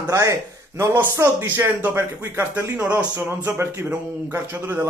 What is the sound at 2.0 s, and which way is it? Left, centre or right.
Speech, right.